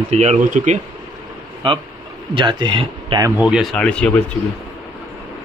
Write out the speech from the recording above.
तैयार हो चुके, अब जाते हैं। टाइम हो गया 6:30 बज चुके।